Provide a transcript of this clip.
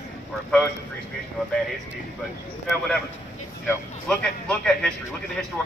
We're opposed to free speech, we want to ban hate speech, but you know, whatever. You know, look at history. Look at the historical.